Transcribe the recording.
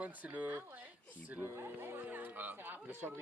C'est le fabricant.